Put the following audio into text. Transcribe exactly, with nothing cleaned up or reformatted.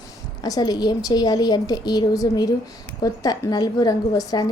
అసలు ఏం చేయాలి అంటే ఈరోజు మీరు కొత్త నలుపు రంగు వస్త్రాన్ని.